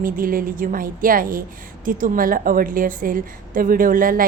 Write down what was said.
मी दिलेली जी माहिती आहे ती तुम्हाला आवडली असेल तर व्हिडिओला लाईक.